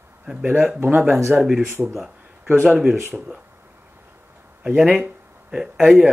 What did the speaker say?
Belə buna bənzər bir üslubda, gözəl bir üslubda. Yəni əgər